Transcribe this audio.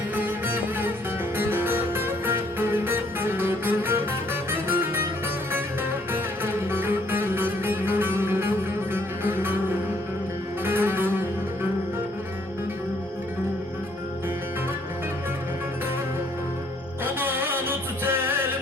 Aman tut.